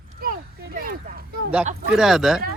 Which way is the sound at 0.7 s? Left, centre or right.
Right.